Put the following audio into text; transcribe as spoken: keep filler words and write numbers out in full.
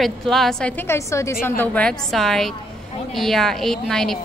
Plus. I think I saw this on the website. Yeah, eight ninety-five.